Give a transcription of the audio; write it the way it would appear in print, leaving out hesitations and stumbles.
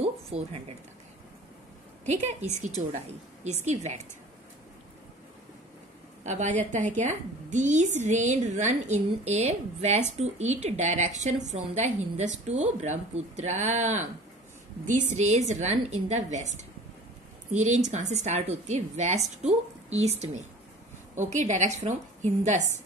400 तक है, ठीक है, इसकी चौड़ाई, इसकी वेड्थ। अब आ जाता है क्या, these range run in a west to east direction from the Indus to Brahmaputra. This range run in the west, ये रेंज कहां से स्टार्ट होती है, waste to east में, okay, direct from Indus.